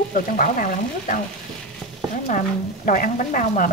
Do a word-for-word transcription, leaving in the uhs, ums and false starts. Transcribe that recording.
Rồi Trân bỏ vào là không hết đâu. Đấy, mà đòi ăn bánh bao mà.